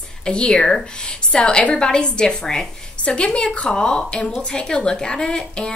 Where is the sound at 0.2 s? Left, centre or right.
Centre.